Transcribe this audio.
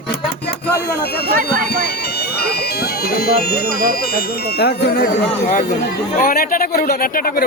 একজন একজন। একটা একটা করে উঠান, একটা একটা করে।